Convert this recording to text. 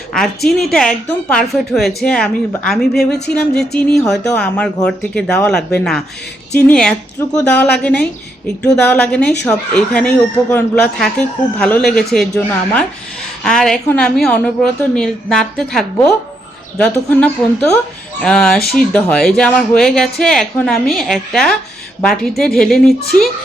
আর চিনিটা একদম পারফেক্ট হয়েছে। আমি আমি ভেবেছিলাম যে চিনি হয়তো আমার ঘর থেকে দেওয়া লাগবে না, চিনি এতটুকু দেওয়া লাগে নাই, একটু দেওয়া লাগে নাই, সব এখানেই উপকরণগুলো থাকে। খুব ভালো লেগেছে এর জন্য আমার। আর এখন আমি অনবরত নাড়তে থাকবো যতক্ষণ না পর্যন্ত সিদ্ধ হয়। এই যে আমার হয়ে গেছে, এখন আমি একটা বাটিতে ঢেলে নিচ্ছি।